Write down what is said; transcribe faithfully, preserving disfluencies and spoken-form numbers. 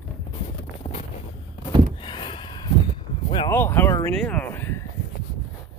Well, how are we now?